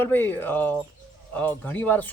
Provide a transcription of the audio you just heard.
ભાઈ, ઘણીવાર.